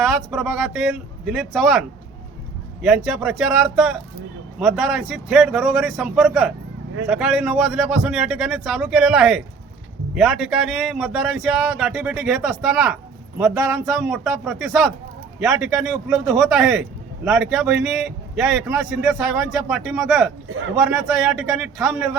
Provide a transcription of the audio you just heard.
याच प्रभागातील दिलीप चव्हाण यांच्या प्रचारार्थ मतदारांशी थेट घरोघरी संपर्क सकाळी 9 वाजल्यापासून या ठिकाणी चालू केलेला आहे. या ठिकाणी मतदारांच्या गाठीभेटी घेत असताना मतदारांचा मोठा प्रतिसाद या ठिकाणी उपलब्ध होत आहे. लाडक्या बहिणी या एकनाथ शिंदे साहेबांच्या पाठीमागं उभारण्याचा या ठिकाणी ठाम निर्धार.